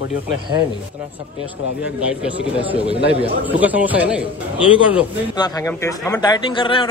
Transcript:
बड़ी उतने है नहीं, इतना सब टेस्ट करा दिया, डाइट कैसी की तैसी हो गई। नहीं भैया सूखा समोसा है ना ये भी कर दो, इतना खाएंगे हम टेस्ट, हम डाइटिंग कर रहे हैं।